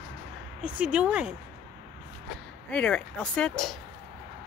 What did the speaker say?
What's he doing? All right, all right. I'll sit.